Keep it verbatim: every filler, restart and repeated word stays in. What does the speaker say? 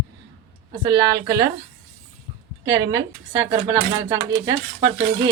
असं लाल colour caramel साखर पण आपल्याला चांगली याच्यात परतून घे.